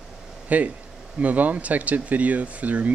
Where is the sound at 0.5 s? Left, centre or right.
Right.